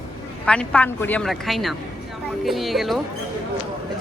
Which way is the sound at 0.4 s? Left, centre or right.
Centre.